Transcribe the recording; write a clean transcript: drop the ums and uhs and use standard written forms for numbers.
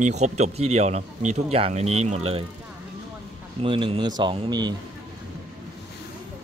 มีครบจบที่เดียวเนาะมีทุกอย่างในนี้หมดเลย มือหนึ่งมือสองก็มี